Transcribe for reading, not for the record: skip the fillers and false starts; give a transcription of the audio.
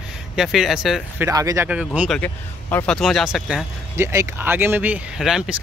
या फिर ऐसे फिर आगे जा कर के घूम करके और फतुहा जा सकते हैं। जी एक आगे में भी रैंप इसका।